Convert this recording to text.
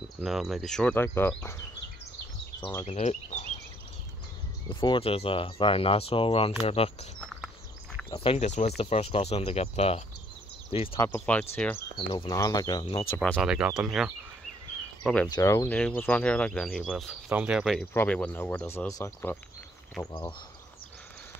No, maybe short like, but it's all I can do. The fort is very nice all around here, look. I think this was the first crossing to get these type of lights here in Northern Ireland. Like, I'm not surprised how they got them here. Probably if Joe knew was around here, like, then he would have filmed here, but he probably wouldn't know where this is, like, but oh well.